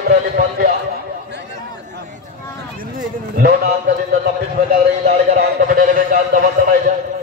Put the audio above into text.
ಪಂದ್ಯ ಲೋನ ಅಂಕದಿಂದ ತಪ್ಪಿಸಬೇಕಾದ್ರೆ ಈ ದಾಳಿಗರ ಅಂಕ ಪಡೆಯಬೇಕಾದ ಒತ್ತಡ ಇದೆ.